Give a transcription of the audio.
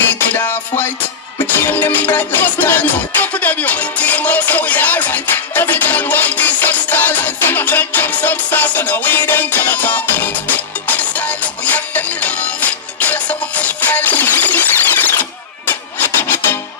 Beat with half white. Me chain them bright like star. Don't forget you. Team up so we alright. Every girl want piece of starlight. Some a fake jump, some stars, and we them gonna talk. The style we have them love. Kill us up a fresh fry.